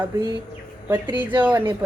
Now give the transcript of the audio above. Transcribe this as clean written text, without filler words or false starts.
ભાભી, ભત્રીજો અને.